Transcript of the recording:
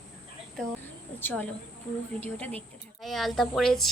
তো চলো পুরো ভিডিওটা দেখতে থাকো। আলতা পরেছি।